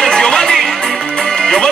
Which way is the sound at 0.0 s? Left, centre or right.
Centre.